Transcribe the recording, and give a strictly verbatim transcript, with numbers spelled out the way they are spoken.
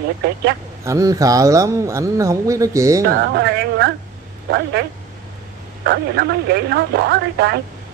Nghiệp thiệt chứ. Ảnh khờ lắm, ảnh không biết nói chuyện. Ờ, hiền nữa. Bởi vậy, bởi vì nó mới vậy nó bỏ đấy trời.